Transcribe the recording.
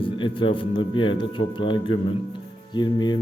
Etrafında bir yerde toprağa gömün. 20-25